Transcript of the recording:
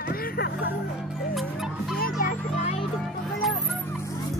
ये क्या स्लाइड पकड़ो।